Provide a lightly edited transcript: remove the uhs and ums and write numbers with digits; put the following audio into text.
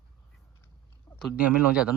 Tus niag me loo cas.